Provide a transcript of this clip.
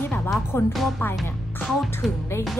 ที่แบบว่าคนทั่วไปเนี่ยเข้าถึงได้